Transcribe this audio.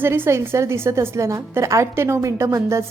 जरी सैलसर दिसत असलं ना तर 8 ते 9 मिनिटं मंद.